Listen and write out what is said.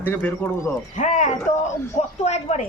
থেকে বের করবো সব। হ্যাঁ, তো কত একবারে।